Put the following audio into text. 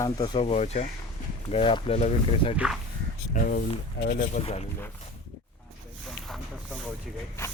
शांत स्वभावाच्या गाय आपल्याला विक्रीसाठी अवेलेबल झालेल्या आहेत. एकदम शांत स्वभावाची गाय.